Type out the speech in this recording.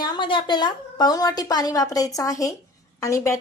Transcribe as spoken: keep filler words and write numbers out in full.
यामध्ये आपल्याला पाऊण वाटी पाणी वापरायचं आहे आणि बॅटर.